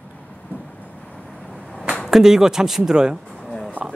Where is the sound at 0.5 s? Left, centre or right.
Right.